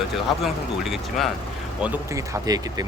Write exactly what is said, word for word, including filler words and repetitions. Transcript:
제가 하부 영상도 올리겠지만 undercoating이 다 되어 있기 때문에.